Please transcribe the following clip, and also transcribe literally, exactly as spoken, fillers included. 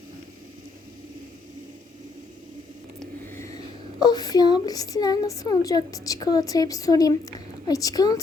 Of ya, bu listeler nasıl olacaktı? Çikolataya bir sorayım. Ay çikolata.